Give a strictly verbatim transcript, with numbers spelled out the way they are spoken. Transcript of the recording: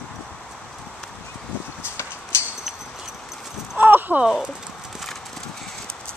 Oh!